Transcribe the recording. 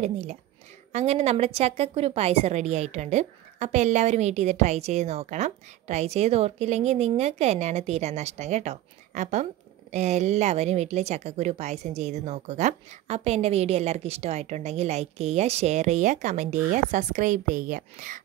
വരുന്നില്ല. അങ്ങനെ നമ്മുടെ ചക്കക്കുരു പായസം റെഡി ആയിട്ടുണ്ട്. അപ്പോൾ എല്ലാവരും വീട്ടിൽ ഇത് ട്രൈ ചെയ്ത് നോക്കണം. ട്രൈ ചെയ്ത് ഓർക്കില്ലെങ്കിൽ നിങ്ങൾക്ക് തന്നെയാണ് തീരാൻ നഷ്ടം കേട്ടോ. അപ്പം എല്ലാവരും വീട്ടിൽ ചക്കക്കുരു പായസം ചെയ്ത് നോക്കുക. അപ്പോൾ എന്റെ വീഡിയോ എല്ലാവർക്കും ഇഷ്ടമായിട്ടുണ്ടെങ്കിൽ ലൈക്ക് ചെയ്യുക, ഷെയർ ചെയ്യുക, കമൻറ്റ് ചെയ്യുക, സബ്സ്ക്രൈബ് ചെയ്യുക.